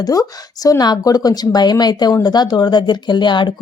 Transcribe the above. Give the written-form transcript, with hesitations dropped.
So నాకు కూడా కొంచెం భయం అయితే ఉండదు ఆ దూడ దగ్గరికి వెళ్ళి.